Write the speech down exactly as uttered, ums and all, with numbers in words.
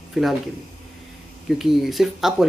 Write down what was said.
फ़िलहाल के लिए, क्योंकि सिर्फ आप।